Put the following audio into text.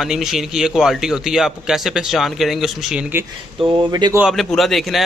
Machine की ये quality होती है, आप कैसे पहचान करेंगे उस मशीन की। तो वीडियो को आपने पूरा देखना है।